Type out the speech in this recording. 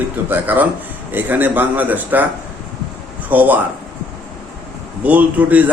কারণ এখানে বাংলাদেশটা সবার ভুল ত্রুটি।